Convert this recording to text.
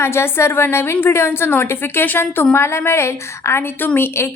माझ्या सर्व नवीन व्हिडिओंचं नोटिफिकेशन तुम्हाला मिळेल आणि तुम्ही एक.